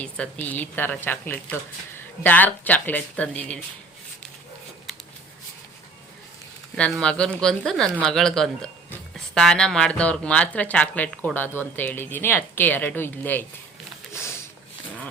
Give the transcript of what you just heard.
ಈ ಸತಿ ಈ ಥರ chocolate, dark chocolate ತಂದಿದ್ದೀನಿ. ನನ್ನ ಮಗನಿಗೊಂದು, ನನ್ನ ಮಗಳಿಗೊಂದು. ಸ್ನಾನ ಮಾಡಿದವ್ರಿಗೆ ಮಾತ್ರ ಚಾಕ್ಲೇಟ್ ಕೊಡೋದು ಅಂತ ಹೇಳಿದ್ದೀನಿ. ಅದಕ್ಕೆ ಎರಡು ಇಲ್ಲೇ ಐತೆ.